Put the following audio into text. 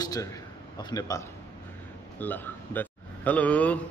Of Nepal. ल, hello.